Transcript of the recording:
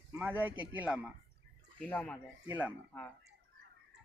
માં જાય કે કિલ્લામાં? કિલ્લામાં જાય. કિલ્લામાં. હા.